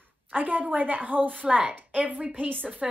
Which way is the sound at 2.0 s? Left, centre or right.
Right.